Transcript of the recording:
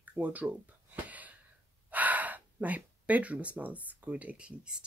Wardrobe. My bedroom smells good at least.